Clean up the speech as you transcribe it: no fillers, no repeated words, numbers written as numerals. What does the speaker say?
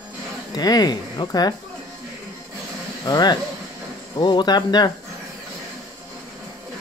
Dang, okay. Alright. Oh, what happened there?